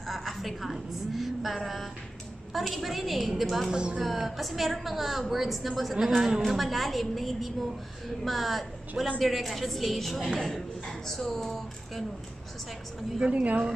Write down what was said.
Afrikaans para iba rin eh, 'di ba? Kasi meron mga words na ba sa Tagalog na malalim na hindi mo walang direct translation eh. So, ganun. So, sabi ko sa kanya, Galing ah.